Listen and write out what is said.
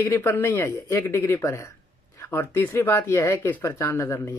Degree पर नहीं है, ये 1 डिग्री पर है। और तीसरी बात यह है कि इस पर चांद नजर नहीं।